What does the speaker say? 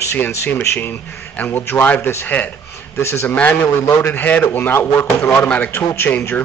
CNC machine and will drive this head. This is a manually loaded head. It will not work with an automatic tool changer.